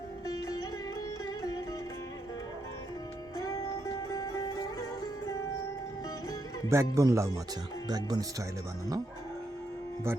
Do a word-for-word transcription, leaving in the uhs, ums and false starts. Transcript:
Backbone লাউ মাচা, backbone স্টাইলে বানানো, বাট।